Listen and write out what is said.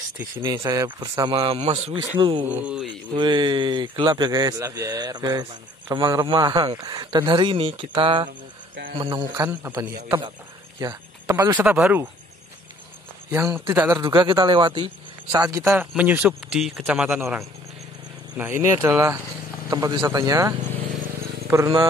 Di sini saya bersama Mas Wisnu. Wih, gelap ya guys. Gelap ya, guys. Remang-remang. Dan hari ini kita menemukan apa nih? Tempat wisata baru yang tidak terduga kita lewati saat kita menyusup di kecamatan orang. Nah, ini adalah tempat wisatanya.